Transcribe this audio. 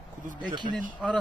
Kuduz bir Ekinin köpek.